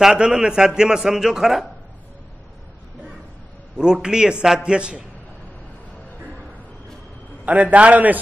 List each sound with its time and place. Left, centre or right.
0.0 s a man's voice: centre
3.7 s a man's voice: centre
7.4 s a man's voice: right